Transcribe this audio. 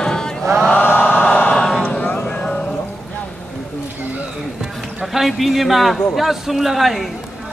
ရခိုင်ပြည်နယ်မှာ ပျောက်ဆုံးလားခရေ